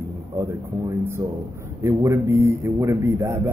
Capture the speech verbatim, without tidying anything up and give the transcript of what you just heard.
other coins, so it wouldn't be it wouldn't be that bad.